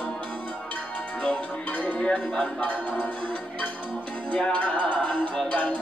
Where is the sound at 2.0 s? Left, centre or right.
Left.